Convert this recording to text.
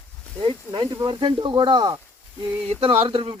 90% కూడా ఈ ఇత్తనం ఆరుద్ర.